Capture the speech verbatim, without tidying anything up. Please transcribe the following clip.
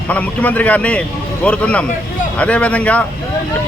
మన ముఖ్యమంత్రి గారిని కోరుతున్నాం. అదేవిధంగా.